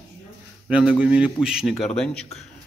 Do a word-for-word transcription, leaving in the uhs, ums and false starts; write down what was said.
Прям такой милипусечный карданчик.